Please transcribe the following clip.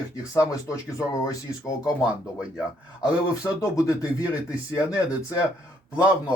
Їхніх саме з точки зору російського командування. Але ви все одно будете вірити CNN, і це плавно.